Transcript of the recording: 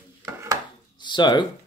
So,